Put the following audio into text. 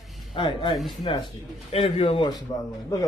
All right, Mr. Nasty. Interviewing Morrison, by the way. Look.